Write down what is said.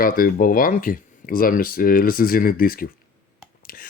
Болванки замість ліцензійних дисків.